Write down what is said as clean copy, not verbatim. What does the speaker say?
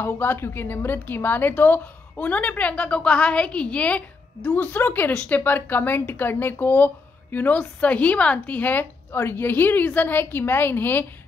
होगा, क्योंकि निमृत की माने तो उन्होंने प्रियंका को कहा है कि ये दूसरों के रिश्ते पर कमेंट करने को सही मानती है और यही रीज़न है कि मैं इन्हें।